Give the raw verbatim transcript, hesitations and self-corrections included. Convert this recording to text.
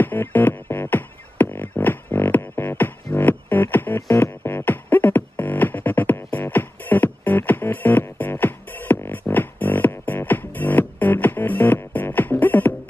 (no speech)